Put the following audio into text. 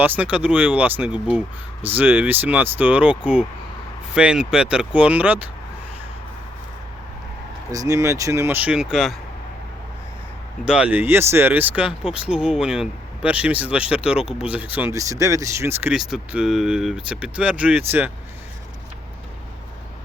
Власника. Другий власник був з 18-го року Фейн Петер Конрад. З Німеччини машинка. Далі є сервіска по обслуговуванню. Перший місяць 24 року був зафіксований 209 тисяч, він скрізь тут це підтверджується.